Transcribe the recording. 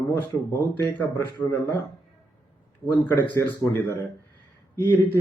Almost ಬಹುತೇಕ ಭ್ರಷ್ಟರನ್ನೆಲ್ಲ ಒಂದು ಕಡೆಗೆ ಸೇರಿಸ್ಕೊಂಡಿದ್ದಾರೆ. ಈ ರೀತಿ.